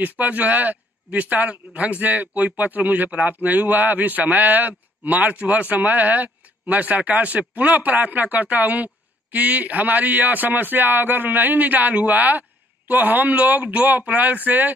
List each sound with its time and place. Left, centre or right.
0.0 s a man's voice: right